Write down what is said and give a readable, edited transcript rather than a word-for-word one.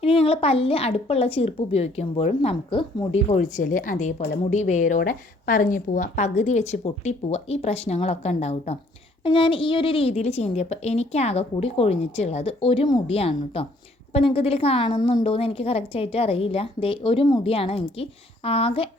ഇനി നിങ്ങൾ പല്ല് അടുപ്പുള്ള ചീർപ്പ് ഉപയോഗിക്കുമ്പോഴും നമുക്ക് മുടി കൊഴിച്ചൽ, അതേപോലെ മുടി വേരോടെ പറഞ്ഞു പോവുക, പകുതി വെച്ച് പൊട്ടിപ്പോവുക, ഈ പ്രശ്നങ്ങളൊക്കെ ഉണ്ടാവും കേട്ടോ. അപ്പം ഞാൻ ഈ ഒരു രീതിയിൽ ചീന്തിയപ്പോൾ എനിക്കാകെ കൂടി കൊഴിഞ്ഞിട്ടുള്ളത് ഒരു മുടിയാണ് കേട്ടോ. അപ്പോൾ നിങ്ങൾക്കിതിൽ കാണുന്നുണ്ടോ എന്ന് എനിക്ക് കറക്റ്റായിട്ട് അറിയില്ല. ദേ ഒരു മുടിയാണ് എനിക്ക് ആകെ.